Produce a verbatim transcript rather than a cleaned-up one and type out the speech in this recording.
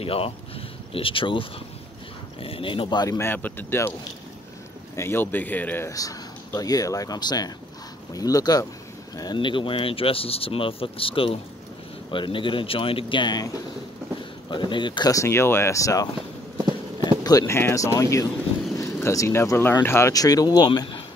Y'all, it's truth. And ain't nobody mad but the devil and your big head ass. But yeah, like I'm saying, when you look up, that nigga wearing dresses to motherfucking school, or the nigga done joined the gang, or the nigga cussing your ass out and putting hands on you 'cause he never learned how to treat a woman.